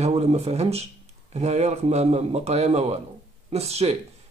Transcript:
ولا ما فاهمش، هنايا راك ما قرايه ما والو. نفس الشيء.